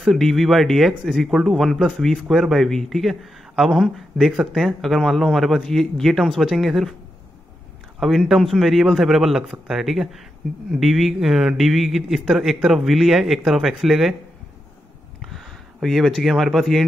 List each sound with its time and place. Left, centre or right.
0.0 s speech: centre
8.0 s speech: centre
15.2 s a sound: centre
16.1 s speech: centre